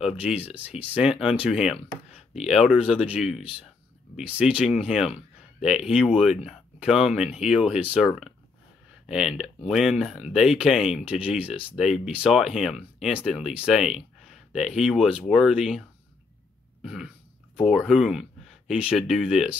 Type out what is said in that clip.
Of Jesus, he sent unto him the elders of the Jews, beseeching him that he would come and heal his servant. And when they came to Jesus, they besought him instantly, saying that he was worthy for whom he should do this.